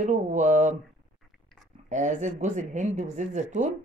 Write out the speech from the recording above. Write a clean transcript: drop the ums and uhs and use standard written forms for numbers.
له زيت جوز الهند وزيت زيتون.